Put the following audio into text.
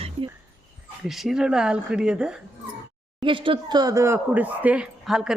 ಖುಷಿ ನೋಡು ಹಾಲು ಕುಡಿಯೋದು. ಎಷ್ಟೊತ್ತು ಅದು ಕುಡಿಸ್ದೆ ಹಾಲು?